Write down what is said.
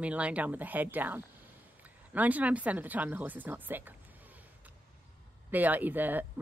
Mean lying down with the head down. 99% of the time the horse is not sick. They are either